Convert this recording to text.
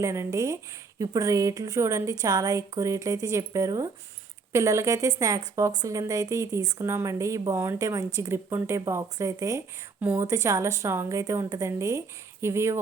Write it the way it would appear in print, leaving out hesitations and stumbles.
లేనండి. ఇప్పుడు రేట్లు చూడండి, చాలా ఎక్కువ రేట్లు అయితే చెప్పారు. పిల్లలకైతే స్నాక్స్ బాక్సుల కింద అయితే ఇవి తీసుకున్నామండి. ఇవి బాగుంటే మంచి గ్రిప్ ఉంటే బాక్సులు అయితే మూత చాలా స్ట్రాంగ్ అయితే ఉంటుందండి. ఇవి.